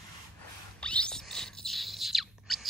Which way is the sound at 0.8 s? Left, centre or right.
Centre.